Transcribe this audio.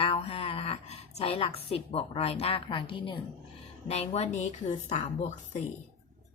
95 นะคะ ใช้หลัก 10 บวกร้อยหน้าครั้งที่ 1 ในงวดนี้คือ 3 บวก 4